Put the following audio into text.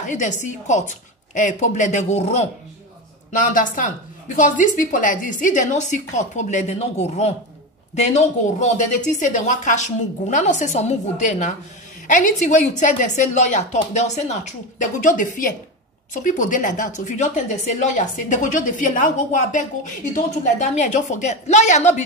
If dem see court problem, dem go run. Una understand? Because these people like this, if dem no see court problem, dem no go run. Dem no go run. Dem dey think say dem wan catch mugu. Una know say some mugu dey na. Anything wey you tell dem say lawyer talk, dem go say na true. Dem go just dey fear. Some people dey like that. So if you just tell dem say lawyer say, dem go just dey fear like, "Oh, go, abeg o, e don do like that, me I just forget." Lawyer no be.